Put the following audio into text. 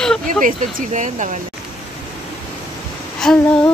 यो भेष त छिर्दैन नि तपाईँलाई। हेलो।